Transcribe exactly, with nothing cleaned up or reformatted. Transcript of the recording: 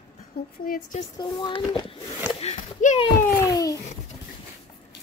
Hopefully it's just the one. Yay!